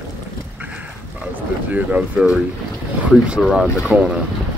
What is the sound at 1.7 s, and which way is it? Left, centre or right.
Speech, centre.